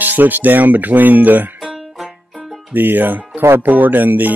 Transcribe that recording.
Slips down between the carport and the